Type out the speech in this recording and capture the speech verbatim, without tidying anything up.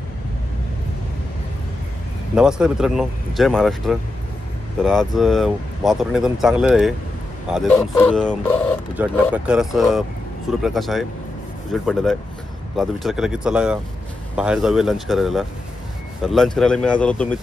नमस्कार मित्रांनो, जय महाराष्ट्र. तर आज अ, वातावरण एकदम चांगलं आहे. आज एकदम सूर्य उजाडला, प्रखर असं सूर्यप्रकाश आहे, उजेड पडलेला आहे. तर आज विचार केला की चला बाहेर जाऊया लंच करायला. तर लंच करायला मी आज आलो होतो.